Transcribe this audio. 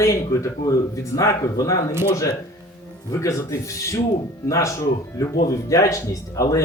Маленькою такою відзнакою вона не може виказати всю нашу любов і вдячність, але.